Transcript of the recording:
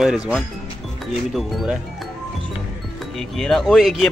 रिजवान ये भी तो घूम रहा है, एक ये रहा, ओ एक ये।